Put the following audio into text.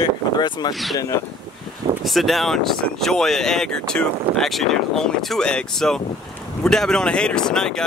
With the rest of my shit and sit down and just enjoy an egg or two. Actually, there's only 2 eggs, so we're dabbing on the haters tonight, guys.